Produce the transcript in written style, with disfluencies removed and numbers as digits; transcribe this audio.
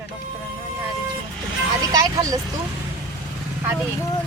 डॉक्टरांना आणि आधीची मस्त. आधी काय खाल्लंस तू आधी?